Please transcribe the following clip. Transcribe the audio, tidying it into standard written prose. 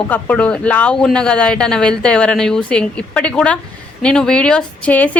ఒకప్పుడు లావు ఉన్నా కదా, ఎటైనా వెళ్తే ఎవరైనా చూసి, ఇప్పటికి కూడా నేను వీడియోస్ చేసి.